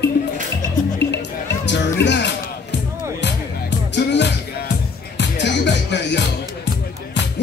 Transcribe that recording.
Turn it out. To the left. Take it back now, y'all.